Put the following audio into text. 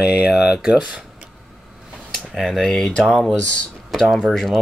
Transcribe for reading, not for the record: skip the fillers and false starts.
A Gouf, and a Dom version 1.